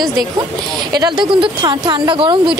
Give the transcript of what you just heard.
দেখুন, এটাতেও কিন্তু ঠান্ডা গরম দুইটা।